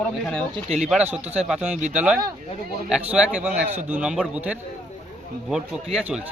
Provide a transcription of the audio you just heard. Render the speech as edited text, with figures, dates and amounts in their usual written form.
এখানে হচ্ছে তেলিপাড়া সত্যসাই প্রাথমিক বিদ্যালয় 101 এবং 102 নম্বর বুথের ভোট প্রক্রিয়া চলছে।